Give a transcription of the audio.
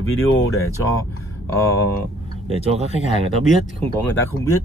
Video để cho các khách hàng người ta biết, không có người ta không biết.